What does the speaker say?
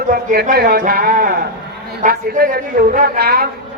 ตัวเกียรติไม่รอช้า ตัดสินได้เลยที่อยู่ร่องน้ำ